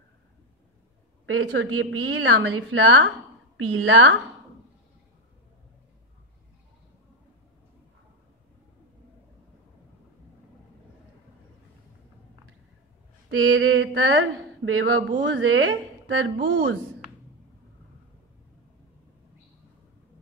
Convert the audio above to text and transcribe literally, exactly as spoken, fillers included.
पे छोटी पी लाम अलिफ ला पीला। तेरे तर बेवबूज़ ए तरबूज।